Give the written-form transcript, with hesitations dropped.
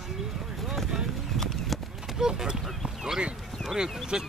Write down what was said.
Go in. Go in.